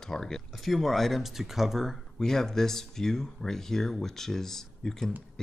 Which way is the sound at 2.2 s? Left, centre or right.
Centre.